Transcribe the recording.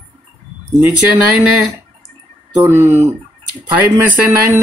नीचे 9 है तो 5 में से 9।